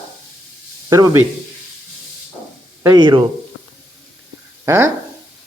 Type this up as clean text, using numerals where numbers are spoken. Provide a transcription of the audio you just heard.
रे बबी, ए हिरो, हा.